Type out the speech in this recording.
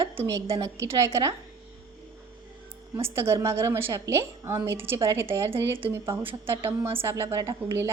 तुम्ही एकदा नक्की ट्राय करा. मस्त गरमागरम असे आपले मेथीचे पराठे तयार झालेले. तुम्ही पाहू शकता, टम्म असा आपला पराठा फुगलेला.